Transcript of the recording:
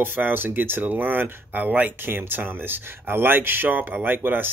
Fouls and get to the line. I like Cam Thomas. I like Sharpe. I like what I